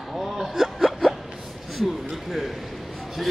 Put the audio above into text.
자꾸 이렇게.